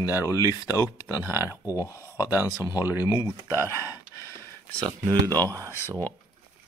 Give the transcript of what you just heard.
Där och lyfta upp den här och ha den som håller emot där. Så att nu då så.